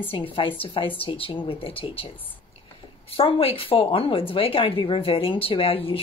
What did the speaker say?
Face-to-face teaching with their teachers. From week 4 onwards, we're going to be reverting to our usual